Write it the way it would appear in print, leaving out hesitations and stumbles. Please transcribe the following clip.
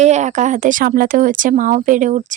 একা হাতে সামলাতে হচ্ছে, মাও পেরে উঠছে।